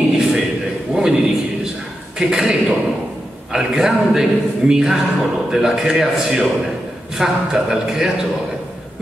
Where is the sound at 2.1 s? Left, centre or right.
Centre.